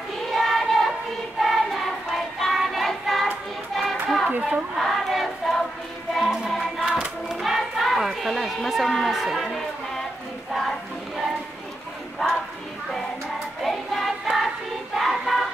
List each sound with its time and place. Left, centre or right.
0.3 s child singing: centre
1.4 s music: centre
3.7 s hands: centre
4.4 s speech: centre
4.8 s choir: centre
6.2 s music: centre
6.5 s choir: centre
6.9 s hands: centre
7.3 s a sound: centre
10.5 s choir: centre
12.2 s a sound: centre
13.6 s choir: centre